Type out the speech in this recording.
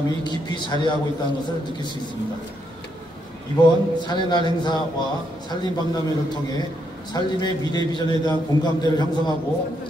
깊이 자리하고 있다는 것을 느낄 수 있습니다. 이번 산의 날 행사와 산림박람회를 통해 산림의 미래 비전에 대한 공감대를 형성하고